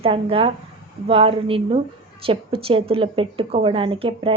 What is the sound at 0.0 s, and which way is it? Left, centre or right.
A woman's voice, right.